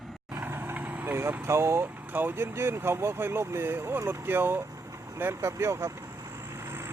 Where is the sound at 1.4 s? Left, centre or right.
Right.